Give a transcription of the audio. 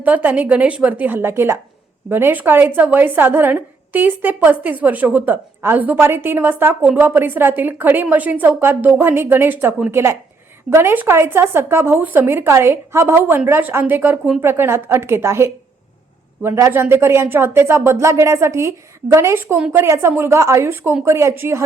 त्यांनी गणेशवरती हल्ला केला. गणेश काळेचं वय साधारण 30 ते 35 वर्ष होतं. आज दुपारी 3 वाजता कोंढवा परिसरातील खडी मशीन चौकात दोघांनी गणेशचा खून केलाय. गणेश काळेचा सक्का भाऊ समीर काळे हा भाऊ वनराज आंदेकर खून प्रकरणात अटकेत आहे. वनराज आंदेकर यांच्या हत्येचा बदला घेण्यासाठी गणेश कोमकर याचा मुलगा आयुष कोमकर याची.